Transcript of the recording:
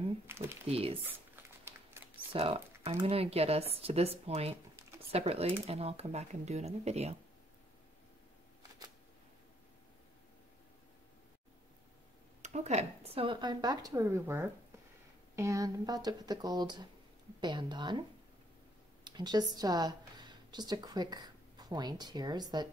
With these. So I'm gonna get us to this point separately and I'll come back and do another video. Okay, so I'm back to where we were and I'm about to put the gold band on. And just a quick point here is that